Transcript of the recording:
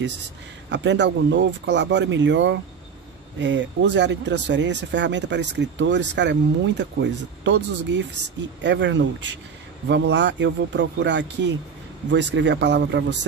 Aprenda algo novo, colabore melhor, use a área de transferência, ferramenta para escritores, cara, é muita coisa. Todos os GIFs e Evernote. Vamos lá, eu vou procurar aqui, vou escrever a palavra para vocês.